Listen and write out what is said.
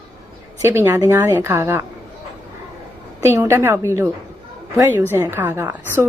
ဆေးပညာသင်ကြားတဲ့အခါကသင်ယူတတ်မြောက်ပြီးလို့ဘွဲ့ယူစဉ်အခါကဆို။